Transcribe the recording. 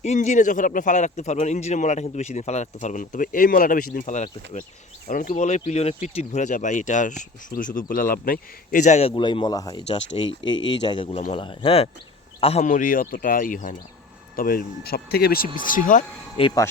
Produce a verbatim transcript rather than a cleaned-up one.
ইঞ্জিনে যখন আপনি ফালা রাখতে পারবেন, ইঞ্জিনের মলাটা কিন্তু বেশি দিন ফালা রাখতে পারবেন না, তবে এই মলাটা বেশি দিন ফালা রাখতে পারবেন। কারণ কি বলে, পিলিয়নের পিট টিট ভরে যায় ভাই, এটা শুধু শুধু বলে লাভ নাই। এই জায়গাগুলাই মলা হয়, জাস্ট এই এই এই জায়গাগুলো মলা হয়। হ্যাঁ, আহামরি অতটা ই হয় না, তবে সব থেকে বেশি বিশ্রী হয় এই পাশ।